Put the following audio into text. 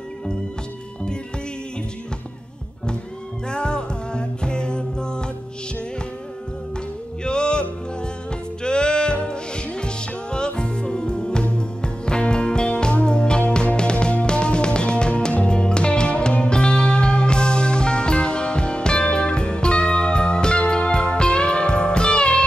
Believed you. Now I cannot share your laughter, ship of fools.